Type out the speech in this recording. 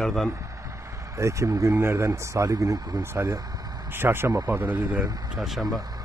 Ekim günlerden salı günü, bugün salı, çarşamba, pardon özür dilerim. Çarşamba.